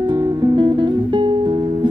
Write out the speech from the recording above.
(no speech)